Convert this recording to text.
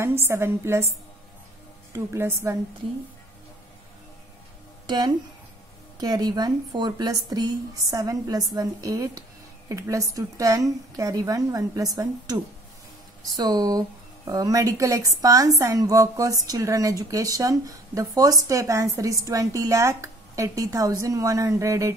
1, 7 plus 2 plus 1 3, 10, carry 1, 4 plus 3 7 plus 1 8, 8 plus 2 10, carry 1, 1 plus 1 2. So medical expense and workers children education, the first step answer is 20,80,100.